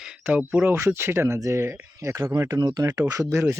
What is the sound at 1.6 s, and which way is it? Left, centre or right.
Speech, right.